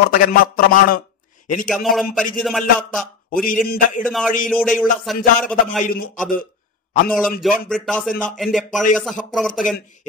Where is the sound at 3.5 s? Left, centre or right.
Left.